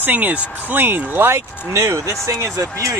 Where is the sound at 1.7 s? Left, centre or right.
Right.